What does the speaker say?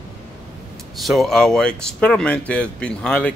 So our experiment has been highly